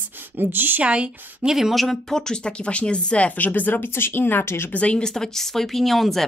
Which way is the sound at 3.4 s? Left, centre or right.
Left.